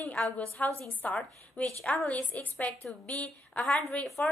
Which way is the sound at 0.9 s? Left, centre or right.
Left.